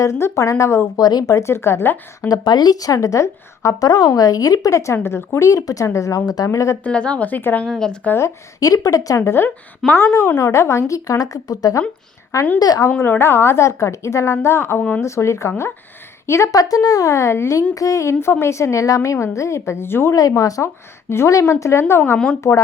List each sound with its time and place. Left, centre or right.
0.0 s speech: left
0.9 s a woman's voice: left
1.4 s speech: left
2.2 s a woman's voice: left
6.5 s speech: left
6.8 s speech: centre
7.7 s speech: centre
8.2 s a woman's voice: left
13.0 s a woman's voice: left
20.1 s a woman's voice: left